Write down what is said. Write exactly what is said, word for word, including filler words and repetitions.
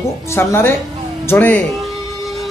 ସାମ୍ନାରେ ଜଣେ।